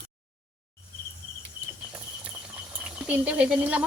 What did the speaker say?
তিনটে ভেজে নিলাম।